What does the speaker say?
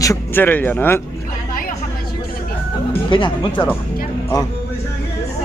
축제를 여는 그냥 문자로.